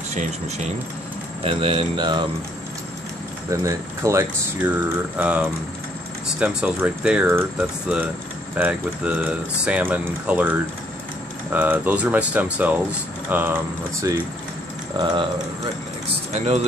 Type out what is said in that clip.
Exchange machine, and then it collects your stem cells right there. That's the bag with the salmon colored. Those are my stem cells. Let's see. Right next, I know.